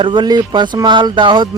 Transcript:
Aravalli, Panchmahal, Dahod.